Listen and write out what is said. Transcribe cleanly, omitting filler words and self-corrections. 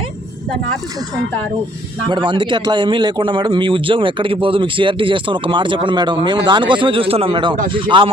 దాన్ని ఆపి కూర్చుంటారు. మేడం, అందుకే అట్లా ఏమీ లేకుండా మేడం, మీ ఉద్యోగం ఎక్కడికి పోదు, మీకు సిఆర్టీ చేస్తాం, ఒక మాట చెప్పండి మేడం. మేము దానికోసమే చూస్తున్నాం మేడం. ఆ.